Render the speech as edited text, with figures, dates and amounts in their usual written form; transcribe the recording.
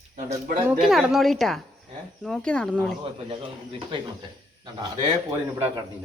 ഇവിടെ നോക്കി നടന്നോളിട്ടാ. ഏ? നോക്കി നടന്നോളി. കുഴപ്പമില്ല, ഗ്രിപ്പ് ആയിക്കണൊക്കെ. കണ്ടോ, അതേപോലെ ഇവിടെ കടന്നില്ല.